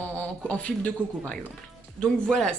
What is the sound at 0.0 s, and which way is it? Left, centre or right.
Speech, left.